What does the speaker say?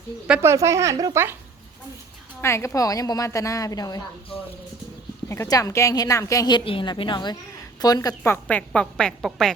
ไปเปิดไฟห่านไปลูกไป อ้ายก็พอยังบ่มาแตหน้าพี่น้องเอ้ย ให้เขาจำแกงเฮ็ดน้ำแกงเฮ็ดอีกล่ะพี่น้องเอ้ยฝนก็ปอกแปกปอกแปกปอกแปก